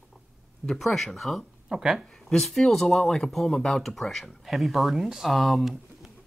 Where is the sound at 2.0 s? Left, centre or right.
Centre.